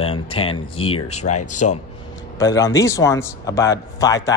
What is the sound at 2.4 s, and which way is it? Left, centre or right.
A man's voice, centre.